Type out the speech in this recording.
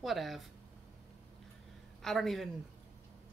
Whatever. I don't even...